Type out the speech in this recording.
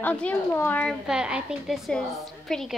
I'll do more, but I think this is pretty good.